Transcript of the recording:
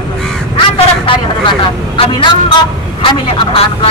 आन्दोलनकारीहरूबाट अविलम्ब हामीले आह्वान।